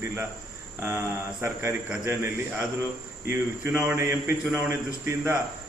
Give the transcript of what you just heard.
ಇಲ್ಲ ಸರ್ಕಾರಿ ಖಜಾನೆಯಲ್ಲಿ. ಆದರೂ ಈ ಚುನಾವಣೆ, MP ಚುನಾವಣೆ ದೃಷ್ಟಿಯಿಂದ.